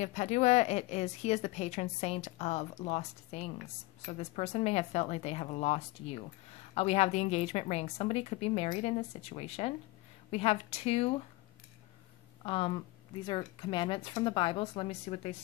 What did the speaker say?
Of Padua, he is the patron saint of lost things. So this person may have felt like they have lost you. We have the engagement ring. Somebody could be married in this situation. We have two, these are commandments from the Bible. So let me see what they